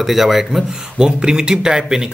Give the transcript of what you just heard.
थे जावा 8 में, वो हम प्रिमिटिव टाइप पे।